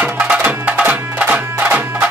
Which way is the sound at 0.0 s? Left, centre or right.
Centre.